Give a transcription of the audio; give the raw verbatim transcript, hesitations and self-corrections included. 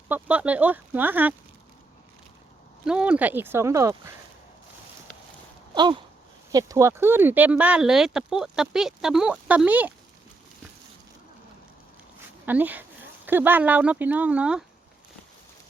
เปาะๆเลยโอ้ยหัวหัก นู่นค่ะอีกสองดอก โอ้เห็ดถั่วขึ้นเต็มบ้านเลยตะปุตะปิตะมุตะมิ อันนี้คือบ้านเราเนาะพี่น้องเนาะ